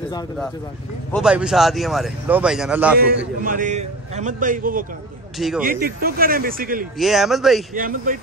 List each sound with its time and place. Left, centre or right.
1.1 s speech: centre
3.0 s a man's voice: right
7.0 s speech: centre
7.7 s a man's voice: right